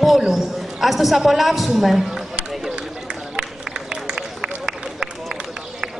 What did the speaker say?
Ας τους απολαύσουμε.